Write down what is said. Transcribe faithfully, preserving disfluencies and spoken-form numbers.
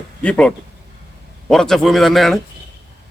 ഈ പ്ലോട്ട് ഉറച്ച ഭൂമി തന്നെയാണ്.